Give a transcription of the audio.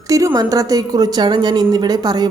തിരുമന്ത്രത്തെക്കുറിച്ചാണ് ഞാൻ ഇന്നിവിടെ പറയുന്നത്.